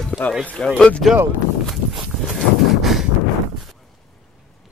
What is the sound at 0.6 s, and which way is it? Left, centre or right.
Speech, centre.